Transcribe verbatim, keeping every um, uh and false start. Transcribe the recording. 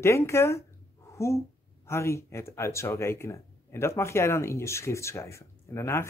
Bedenken hoe Harry het uit zou rekenen. En dat mag jij dan in je schrift schrijven. En daarna